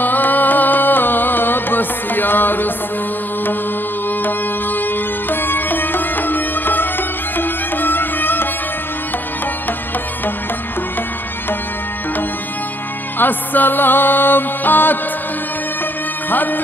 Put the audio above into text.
بس یا رسول۔ السلام ات خط۔